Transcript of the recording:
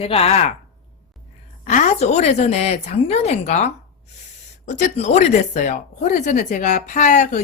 제가 아주 오래전에 작년인가? 어쨌든 오래됐어요. 오래전에 제가 파 그